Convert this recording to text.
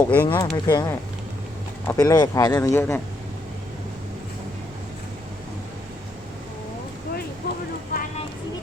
เองนะไม่แพงอะ เอาไปแลกขายได้ตั้งเยอะเนี่ย โอ้ยพวกมาดูปลาในชีวิต